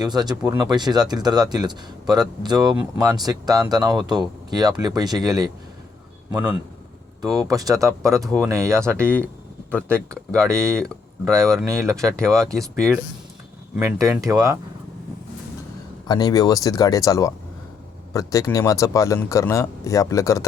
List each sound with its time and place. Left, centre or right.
0.0 s speech: centre
9.7 s speech: centre
16.0 s speech: centre